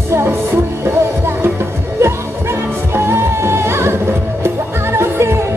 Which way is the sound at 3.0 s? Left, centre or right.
Right.